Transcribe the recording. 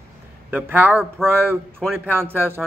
The Power Pro 20-pound test,